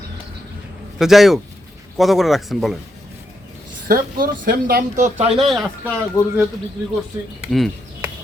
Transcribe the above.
তো যাই হোক, কত করে রাখছেন বলেন? সেম গরু সেম দাম তো চাই নাই, আজকে গরু যেহেতু বিক্রি করছি।